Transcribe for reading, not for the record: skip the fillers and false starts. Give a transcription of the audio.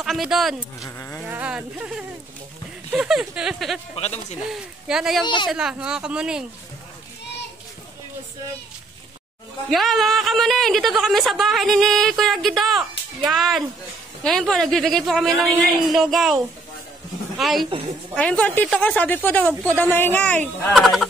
Kami doon. Yan. Pakita mo sila. Yan, ayan po sila, mga Kamuning. Yan, mga Kamuning, dito po kami sa bahay ni Kuya Gido. Yan. Ngayon po, nagbibigay po kami ng lugaw. Ay, ayun po ang tito ko, sabi po daw, wag po daw maingay. Hi.